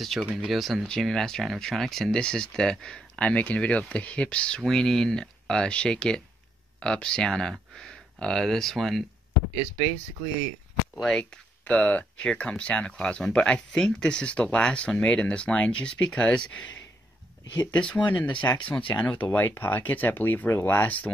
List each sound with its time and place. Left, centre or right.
0.0 s speech: centre
3.2 s speech: left; by 9.0 s centre
11.0 s speech: centre
11.6 s speech: left
17.7 s speech: left